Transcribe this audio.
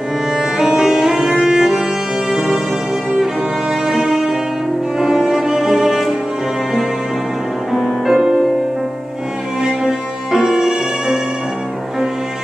(no speech)